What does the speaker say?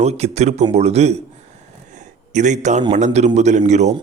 நோக்கி திருப்பும் பொழுது இதைத்தான் மனம் திரும்புதல் என்கிறோம்.